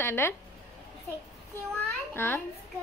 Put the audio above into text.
And then? 61 Huh? And.